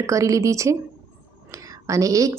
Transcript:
કરી લીધી છે અને એક